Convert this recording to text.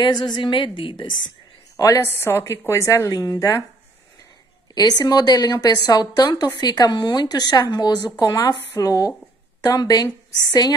Pesos e medidas. Olha só que coisa linda. Esse modelinho, pessoal, tanto fica muito charmoso com a flor, também sem.